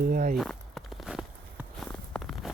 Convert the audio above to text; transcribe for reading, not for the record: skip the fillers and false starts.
อยๆ